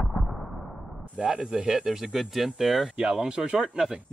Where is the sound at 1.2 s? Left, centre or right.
Right; by 2.8 s centre.